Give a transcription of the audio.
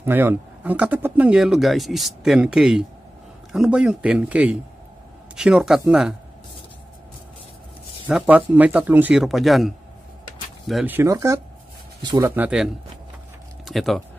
Ngayon, ang katapat ng yellow guys is 10K. Ano ba yung 10K? Shinortcut na. Dapat may tatlong zero pa dyan. Dahil shinortcut, isulat natin. Ito.